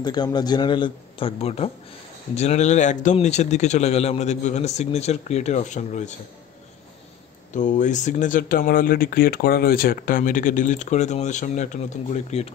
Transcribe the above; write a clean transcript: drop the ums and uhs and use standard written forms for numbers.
থেকে আমরা জেনারেলে থাকবো। ওটা জেনারেলের একদম নিচের দিকে চলে গেলে আমরা দেখবো এখানে সিগনেচার ক্রিয়েটের অপশান রয়েছে। তো এই সিগনেচারটা আমার অলরেডি ক্রিয়েট করা রয়েছে একটা, আমি এটাকে ডিলিট করে তোমাদের সামনে একটা নতুন করে ক্রিয়েট।